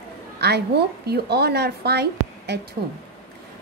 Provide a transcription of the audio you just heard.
I hope you all are fine at home.